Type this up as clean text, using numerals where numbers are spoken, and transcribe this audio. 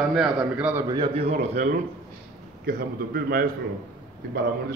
Νέα, τα μικρά τα παιδιά τι δώρο θέλουν και θα μου το πεις, μαέστρο, την παραμονή.